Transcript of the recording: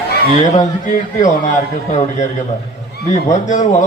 ಏನ್ ಅಂಜಿಕೆ ಇಟ್ಟಿ ಅವನ ಆರ್ಕೆಸ್ಟ್ರಾ ಹುಡುಗಿಯರಿಗೆಲ್ಲ. ನೀ ಬಂದಿದ್ರೆ ಒಳ.